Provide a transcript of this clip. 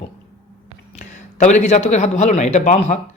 তাহলে কি জাতকের হাত ভালো না? এটা বাম হাত।